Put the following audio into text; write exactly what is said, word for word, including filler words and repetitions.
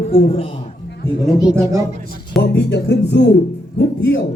กูราที่เคารพทุกท่านครับพร้อมที่จะขึ้นสู้ทุกเที่ยว